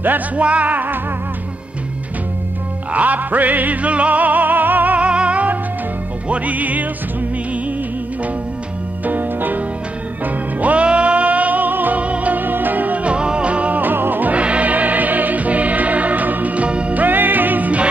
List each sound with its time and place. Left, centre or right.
0.4 s music: right
2.9 s music: right
4.9 s music: right
9.0 s piano: right
10.2 s music: right
12.0 s music: right
13.0 s music: right
13.7 s music: right
14.3 s music: right
17.0 s music: right